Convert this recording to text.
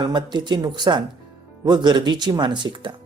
मालमत्तेचे नुकसान व गर्दीची मानसिकता.